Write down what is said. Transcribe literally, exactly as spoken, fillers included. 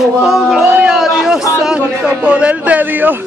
Oh, gloria a Dios santo, poder de Dios.